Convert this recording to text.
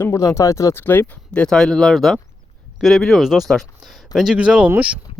Buradan title'a tıklayıp detaylıları da görebiliyoruz dostlar. Bence güzel olmuş.